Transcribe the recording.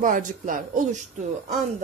Kabarcıklar oluştuğu anda.